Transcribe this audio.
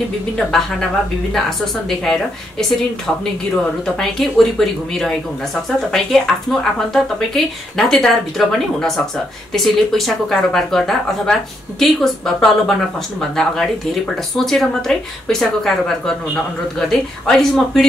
विभिन्न बहानामा विभिन्न आश्वासन देखाएर यसरी ठग्ने गिरोहहरू तपाईँकै वरिपरि घुमिरहेको हुन सक्छ, तपाईँकै आफ्नो आफन्त, तपाईँकै नातेदारभित्र पनि हुन सक्छ। त्यसैले पैसाको कारोबार गर्दा अथवा केहीको प्रलोभनमा फस्नुभन्दा अगाडि धेरैपल्ट सोचेर मात्रै पैसाको कारोबार गर्नुहुन अनुरोध गर्दै अहिले चाहिँ म पीडित।